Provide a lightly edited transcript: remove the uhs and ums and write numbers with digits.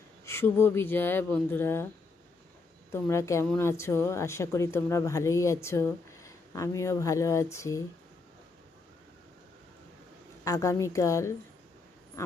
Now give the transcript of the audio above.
শুভ বিজয়া বন্ধুরা, তোমরা কেমন আছো? আশা করি তোমরা ভালোই আছো। আমিও ভালো আছি। আগামীকাল।